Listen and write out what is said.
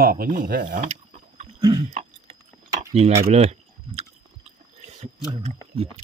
ອກກໍຍິງແທ້ ຍິງໄລ່ໄປເລີຍ.